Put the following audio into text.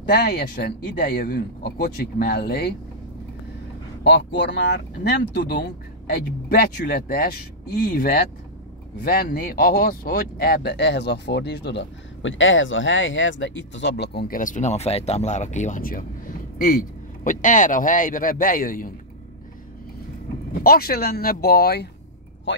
Teljesen idejövünk a kocsik mellé, akkor már nem tudunk egy becsületes ívet venni ahhoz, hogy ehhez a fordítsd oda, hogy ehhez a helyhez, de itt az ablakon keresztül, nem a fejtámlára kíváncsiak. Így, hogy erre a helyre bejöjjünk. Az se lenne baj, ha